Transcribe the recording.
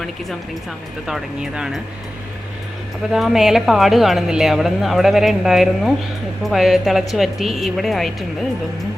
മണിക്ക് സംതിങ് സമയത്ത് തുടങ്ങിയതാണ്. അപ്പോൾ അത് ആ മേലെ പാട് കാണുന്നില്ലേ, അവിടെ നിന്ന് അവിടെ വരെ ഉണ്ടായിരുന്നു. ഇപ്പോൾ തിളച്ച് വറ്റി ഇവിടെ ആയിട്ടുണ്ട്. ഇതൊന്നും.